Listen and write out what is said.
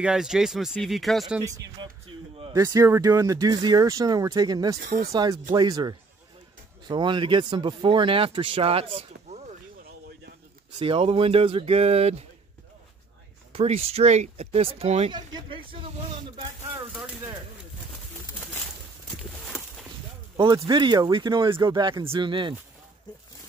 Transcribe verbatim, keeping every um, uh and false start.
Hey guys, Jason with C V Customs. This year we're doing the Doozy Ershim and we're taking this full-size Blazer. So I wanted to get some before and after shots. See, all the windows are good. Pretty straight at this point. Make sure the one on the back tire was already there. Well, it's video. We can always go back and zoom in.